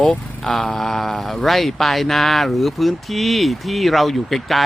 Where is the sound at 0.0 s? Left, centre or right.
Left.